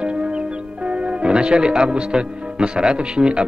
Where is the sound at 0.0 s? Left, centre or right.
Right.